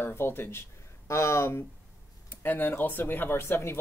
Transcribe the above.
Voltage. And then also we have our 70